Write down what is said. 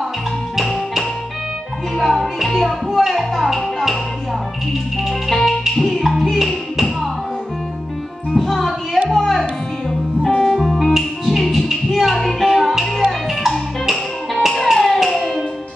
希望你著配搭搭举起，轻轻拍，拍伫我的身躯，亲像疼你娘的心。